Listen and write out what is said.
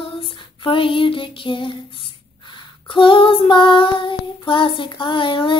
For you to kiss. Close my plastic eyelids.